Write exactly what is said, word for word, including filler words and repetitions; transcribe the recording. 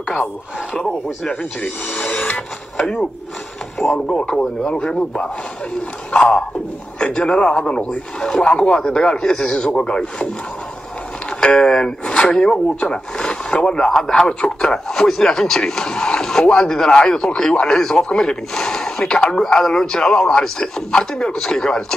Ka hadlo laba qof way isdhaafin jiray. Ayuub oo aanu gobol ka wada nimid, anu reer Mudug baana haa, ee jenaraal hadda noqday, waxaan ku qaatay dagaalkii S S C ka galay. Fahiimo Quujana, gabadha hadda Xamar joogtana, way isdhaafin jiray oo waxaan diidanaa cayda tolka iyo wax dhexdiisa qofka ma rabin. Ninka Caldhuuc Aadan loon jiray, Allah u naxariiste, harti beelkuskay kama hadli.